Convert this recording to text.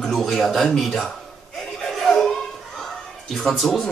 Gloria D'Almeida. Die Franzosen